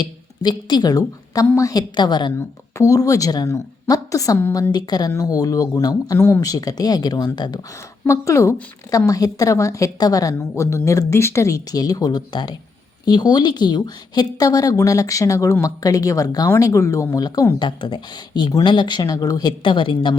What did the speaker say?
ವ್ಯಕ್ತಿಗಳು ತಮ್ಮ ಹೆತ್ತವರನ್ನು, ಪೂರ್ವಜರನ್ನು ಮತ್ತು ಸಂಬಂಧಿಕರನ್ನು ಹೋಲುವ ಗುಣವು ಅನುವಂಶಿಕತೆಯಾಗಿರುವಂಥದ್ದು. ಮಕ್ಕಳು ತಮ್ಮ ಹೆತ್ತವರನ್ನು ಒಂದು ನಿರ್ದಿಷ್ಟ ರೀತಿಯಲ್ಲಿ ಹೋಲುತ್ತಾರೆ. ಈ ಹೋಲಿಕೆಯು ಹೆತ್ತವರ ಗುಣಲಕ್ಷಣಗಳು ಮಕ್ಕಳಿಗೆ ವರ್ಗಾವಣೆಗೊಳ್ಳುವ ಮೂಲಕ ಉಂಟಾಗ್ತದೆ. ಈ ಗುಣಲಕ್ಷಣಗಳು ಹೆತ್ತವರಿಂದ.